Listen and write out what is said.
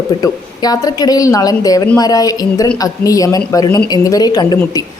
പുറപ്പെട്ടു. യാത്രക്കിടയിൽ നളൻ ദേവന്മാരായ ഇന്ദ്രൻ, അഗ്നി, യമൻ, വരുണൻ എന്നിവരെ കണ്ടുമുട്ടി.